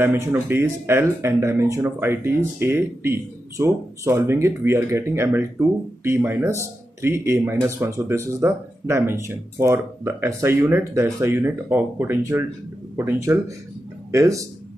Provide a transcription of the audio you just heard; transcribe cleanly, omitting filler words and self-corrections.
Dimension of D is L and dimension of IT is AT. So solving it, we are getting ML2 T minus 3A minus 1. So this is the dimension. For the SI unit, the SI unit of potential is